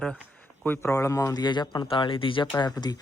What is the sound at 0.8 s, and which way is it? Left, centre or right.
Speech, left.